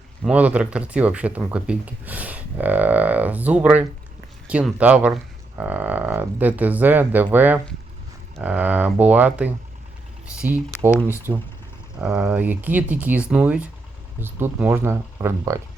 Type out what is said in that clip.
Мототракторці вообще там копійки. Зубри, Кентавр, ДТЗ, ДВ, Булати, всі повністю, які тільки існують, тут можна придбати.